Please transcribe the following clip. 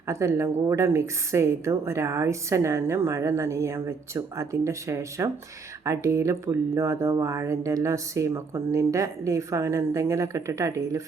അതെല്ലാം കൂടെ മിക്സ് ചെയ്ത് ഒരാഴ്ച ഞാൻ മഴ നനയാൻ വെച്ചു. അതിന്റെ ശേഷം അടിയിൽ പുല്ലോ അതോ വാഴന്റെ എല്ലോ സീമക്കൊന്നിന്റെ ലീഫ് അങ്ങനെ എന്തെങ്കിലുമൊക്കെ ഇട്ടിട്ട് അടിയിൽ.